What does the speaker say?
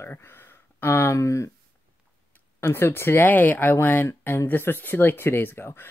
And so today I went, and this was 2 days ago.